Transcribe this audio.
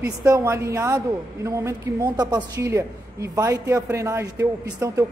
Pistão alinhado, e no momento que monta a pastilha e vai ter a frenagem, o pistão ter o